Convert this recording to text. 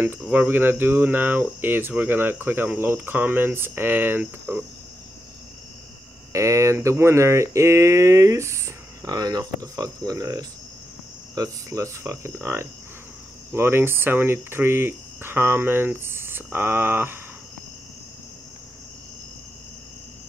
What we're gonna do now is we're gonna click on load comments, and the winner is, I don't know who the fuck the winner is. Let's fucking, alright. Loading 73 comments.